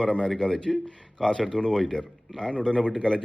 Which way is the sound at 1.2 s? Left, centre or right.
Centre.